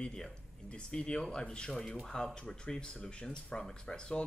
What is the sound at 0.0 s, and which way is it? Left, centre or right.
Speech, centre.